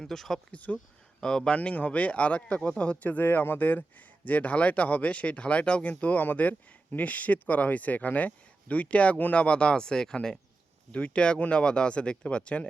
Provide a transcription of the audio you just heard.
কিন্তু সব কিছু বার্নিং হবে। আর একটা কথা হচ্ছে যে আমাদের যে ঢালাইটা হবে সেই ঢালাইটাও কিন্তু আমাদের নিশ্চিত করা হয়েছে। এখানে দুইটা গুণা বাঁধা আছে, এখানে দুইটা গুণা বাঁধা আছে দেখতে পাচ্ছেন।